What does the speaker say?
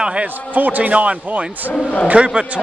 Has 49 points, Cooper